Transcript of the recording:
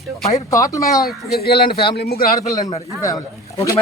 పై total madam వీళ్ళండి family, ముగ్గురు ఆడపిల్లలండి madam. ఈ family ఒక.